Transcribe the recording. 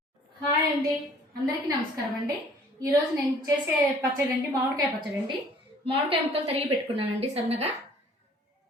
Hi అండి, అందరికీ నమస్కారం అండి. ఈరోజు నేను చేసే పచ్చడి అండి మామిడికాయ పచ్చడి అండి. మామిడికాయ ముక్కలు తరిగి పెట్టుకున్నానండి సన్నగా.